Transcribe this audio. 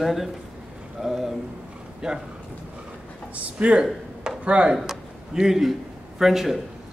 Yeah. Spirit, pride, unity, friendship.